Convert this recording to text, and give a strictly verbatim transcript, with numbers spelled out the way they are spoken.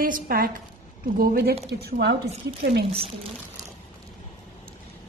Pack to go with it throughout इसकी trimmings के लिए।